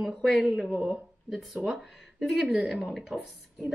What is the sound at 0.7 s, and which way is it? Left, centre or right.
Speech, centre.